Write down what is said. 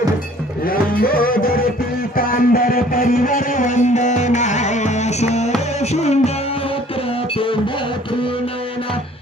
Lambodar Pitambar परिवर Vandana, Shringa Vakratunda Trinayana.